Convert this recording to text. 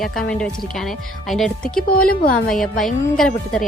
ആക്കാൻ വേണ്ടി വെച്ചിരിക്കുകയാണ്. അതിന്റെ അടുത്തേക്ക് പോലും പോകാൻ വയ്യ, ഭയങ്കര പൊട്ടിത്തെറി.